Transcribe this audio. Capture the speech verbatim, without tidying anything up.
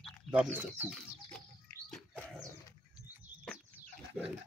That is the proof.